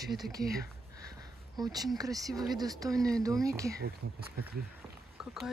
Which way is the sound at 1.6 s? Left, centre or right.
Centre.